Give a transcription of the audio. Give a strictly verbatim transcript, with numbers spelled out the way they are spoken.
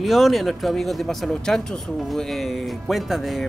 León y a nuestros amigos de Pásalo Chancho, sus eh, cuentas de